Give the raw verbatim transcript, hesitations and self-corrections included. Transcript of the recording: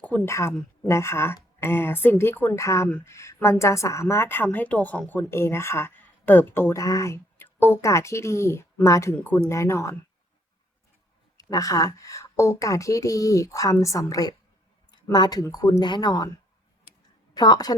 คุณทำนะคะอ่าสิ่งที่คุณทำมันจะสามารถทำให้ตัวของคุณเองนะคะ เติบโตได้ โอกาสที่ดีมาถึงคุณแน่นอน นะคะ โอกาสที่ดีความสำเร็จ มาถึงคุณแน่นอน เพราะฉะ